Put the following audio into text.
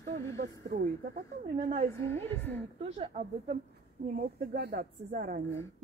Что-либо строить. А потом времена изменились, но никто же об этом не мог догадаться заранее.